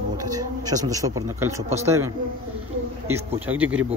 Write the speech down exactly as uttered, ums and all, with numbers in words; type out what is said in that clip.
Работать. Сейчас мы это штопорное кольцо поставим и в путь. А где грибок?